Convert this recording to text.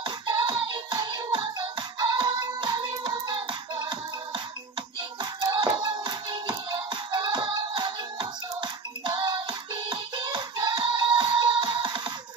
Kita ika'y iwasan at kalimutan pa. Di ko na mapipigilan ang aking puso na ibigin ka.